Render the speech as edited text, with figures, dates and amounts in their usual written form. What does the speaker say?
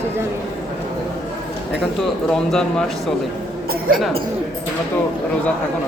এখন তো রমজান মাস চলে, তাই না? তোমরা তো রোজা থাকো না।